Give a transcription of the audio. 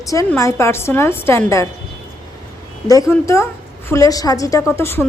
My personal standard. দেখুন তো ফুলের সাজিটা কত সুন্দর।